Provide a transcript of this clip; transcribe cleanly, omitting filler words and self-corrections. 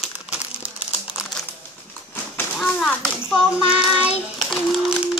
Đó là vị phô mai.